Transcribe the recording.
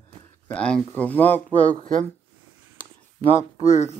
The ankle's not broken, not bruised.